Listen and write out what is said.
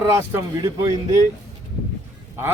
రాష్ట్రం విడిపోయింది.